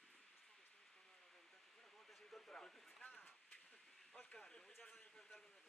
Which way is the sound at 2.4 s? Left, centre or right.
Centre.